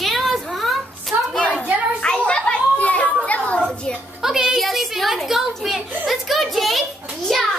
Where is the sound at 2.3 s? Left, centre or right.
Left.